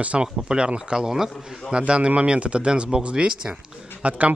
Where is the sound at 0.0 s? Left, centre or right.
Right.